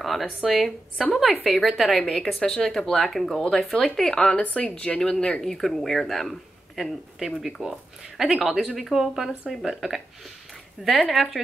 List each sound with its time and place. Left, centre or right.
0.0 s speech: centre
3.4 s speech: centre
4.4 s speech: left
5.4 s speech: centre